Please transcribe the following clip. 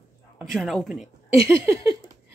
I'm trying to open it.